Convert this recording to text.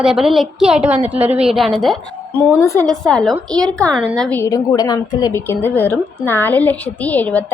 അതേപോലെ ലക്കി ആയിട്ട് വന്നിട്ടുള്ളൊരു വീടാണിത്. 3 സെൻറ്റ് സ്ഥലവും ഈ ഒരു കാണുന്ന വീടും കൂടെ നമുക്ക് ലഭിക്കുന്നത് വെറും 4,75,000.